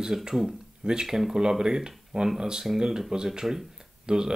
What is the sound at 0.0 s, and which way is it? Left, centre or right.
Speech, centre.